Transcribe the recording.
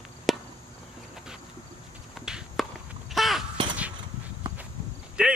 Ha!